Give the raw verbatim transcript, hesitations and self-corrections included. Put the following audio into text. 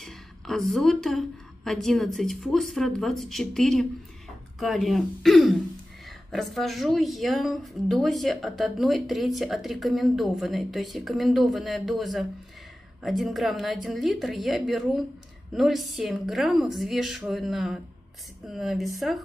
Азота, одиннадцать фосфора, двадцать четыре калия. Развожу я в дозе от одной трети от рекомендованной. То есть рекомендованная доза один грамм на один литр, я беру ноль целых семь граммов, взвешиваю на, на весах.